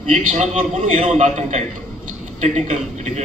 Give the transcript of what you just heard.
ಈ ಕ್ಷಣದವರೆಗೂ ಏನೋ ಒಂದು ಆತಂಕ ಇತ್ತು, ಟೆಕ್ನಿಕಲ್.